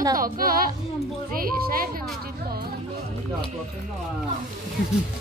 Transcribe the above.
Tỏ cơ gì sai cho nên chỉ có.